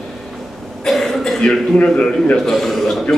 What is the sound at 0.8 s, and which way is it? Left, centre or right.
Cough, centre.